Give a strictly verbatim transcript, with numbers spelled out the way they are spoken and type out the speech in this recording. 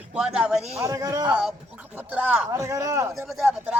Godavari, அரகரா. Ah, Putra, அரகரா. Putra, Putra, Putra.